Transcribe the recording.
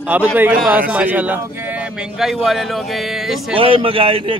आबिद भाई के पास माशाल्लाह। महंगाई वाले लोग हैं, इससे कोई महंगाई नहीं।